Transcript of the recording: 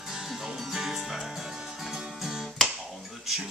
Don't be fat on the chicken.